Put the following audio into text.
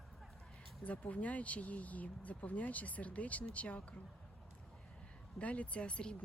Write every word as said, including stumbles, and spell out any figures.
Заповняючи її, заповняючи сердечну чакру. Далі ця срібна.